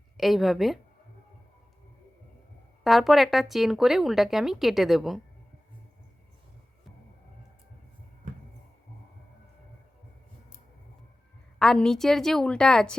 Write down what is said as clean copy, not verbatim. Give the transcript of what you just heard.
এইভাবে। তারপর একটা চেন করে উলটাকে আমি কেটে দেব। আর নিচের যে উলটা আছে।